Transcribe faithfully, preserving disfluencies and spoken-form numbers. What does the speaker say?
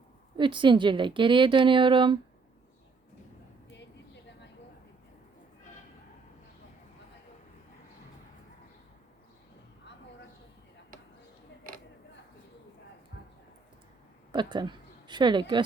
üç zincirle geriye dönüyorum. Bakın şöyle göstereyim.